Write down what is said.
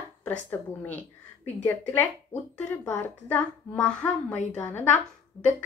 ಪ್ರಸ್ಥಭೂಮಿ. ವಿದ್ಯಾರ್ಥಿಗಳೇ, ಉತ್ತರ ಭಾರತದ ಮಹಾ ಮೈದಾನದ ದಕ್ಷಿಣ.